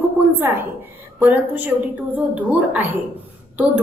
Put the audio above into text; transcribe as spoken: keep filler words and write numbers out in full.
खूप उंच आहे, परंतु शेवटी तो जो धूर आहे तो.